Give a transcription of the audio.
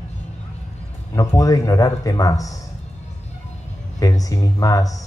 No pude ignorarte más. Te ensimismás.